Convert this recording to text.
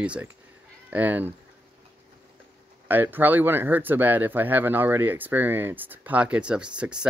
Music. And it probably wouldn't hurt so bad if I haven't already experienced pockets of success.